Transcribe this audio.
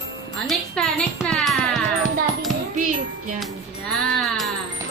Oh, next na, next na. Ang daddy niya. Pink. Yan. Yan.